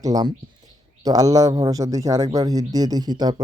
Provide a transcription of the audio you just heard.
রাখলাম। তো আল্লাহর ভরসা, দেখি আরেকবার হিট দিয়ে দেখি, তারপর।